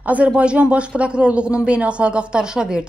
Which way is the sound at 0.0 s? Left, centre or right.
Right.